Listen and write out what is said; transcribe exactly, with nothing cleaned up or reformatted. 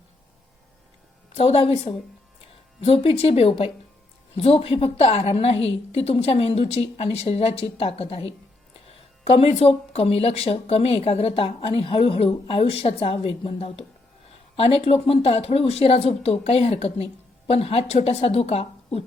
चौदावी सवय, झोपेची बेवफाई. झोप ही फक्त आराम नाही, ती तुमच्या मेंदूची आणि शरीराची ताकद आहे. कमी झोप, कमी लक्ष, कमी एकाग्रता आणि हळूहळू आयुष्याचा वेग मंदावतो. अनेक लोक म्हणतात, थोडं उशिरा झोपतो, काही हरकत नाही. पण हाच छोटासा धोका.